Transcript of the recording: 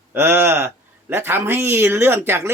และทำให้เรื่องจาก